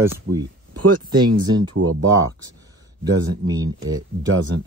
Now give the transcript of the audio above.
As we put things into a box doesn't mean it doesn't